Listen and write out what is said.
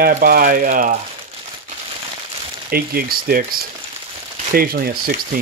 I buy 8 gig sticks, occasionally a 16